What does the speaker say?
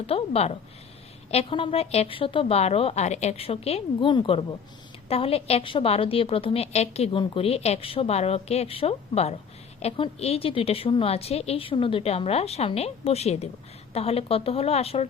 112। এখন আমরা 112 আর 100কে গুণ করব। তাহলে 112 দিয়ে প্রথমে 1কে গুণ করি, 112কে 112। এখন এই যে দুইটা শূন্য আছে, এই শূন্য দুইটা আমরা সামনে বসিয়ে দেব। তাহলে কত হলো আসল?